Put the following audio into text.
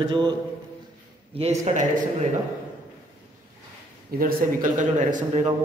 जो ये इसका डायरेक्शन रहेगा, इधर से व्हीकल का जो डायरेक्शन रहेगा वो।